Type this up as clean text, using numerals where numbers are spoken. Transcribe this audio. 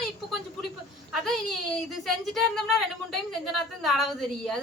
இப்போ கொஞ்சம் புளிப்பு. அதான் இனி இது செஞ்சுட்டே இருந்தோம்னா 2-3 டைம் செஞ்சனா தான் இந்த அளவு தெரியும். அது.